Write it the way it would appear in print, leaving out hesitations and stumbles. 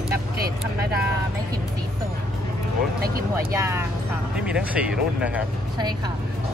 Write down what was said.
แบบเกรดธรรมดาไม้ขิมสีสุก โอ้ย ไม้ขิมหัวยางค่ะ นี่มีทั้ง4รุ่นนะครับ ใช่ค่ะ